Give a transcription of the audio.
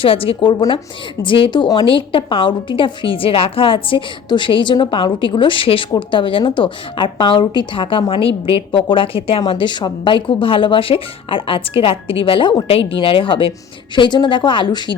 আজকে করব না, যেহেতু অনেকটা পাউরুটিটা ফ্রিজে রাখা আছে, তো সেই জন্য পাউরুটিগুলো শেষ করতে হবে জানো তো। আর পাউরুটি থাকা মানেই ব্রেড পকোড়া খেতে আমাদের সবাই খুব ভালোবাসে, আর আজকে রাত্রিবেলা ওটাই ডিনারে হবে। সেই জন্য দেখো আলু সিদ্ধ।